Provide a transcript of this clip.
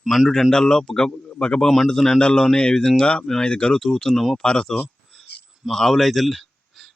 మండు ఎండల్లో బగబగ మండుతున్న ఎండల్లోనే ఏ విధంగా మేమైతే గరువు తూగుతున్నామో పారతో. మా ఆవులు అయితే.